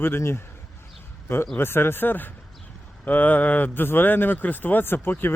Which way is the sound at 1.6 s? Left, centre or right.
Left.